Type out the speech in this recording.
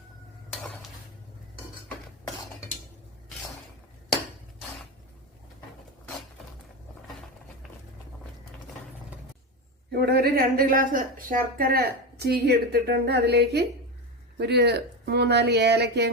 ഇവിടെ ഒരു 2 ഗ്ലാസ് ശർക്കര ചീകി എടുത്തിട്ടുണ്ട്. അതിലേക്ക് ഒരു 3-4 ഏലക്കയും.